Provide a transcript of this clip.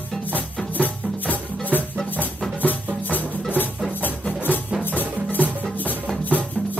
(no speech)